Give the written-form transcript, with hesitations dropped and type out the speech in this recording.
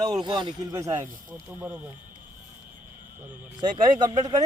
ઓળખો નિખિલભાઈ સાહેબ. તો બરોબર બરોબર. સહી કરી, કમ્પ્લીટ કરી.